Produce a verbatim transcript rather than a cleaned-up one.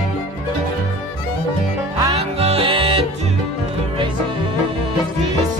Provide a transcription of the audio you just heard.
I'm going to the races to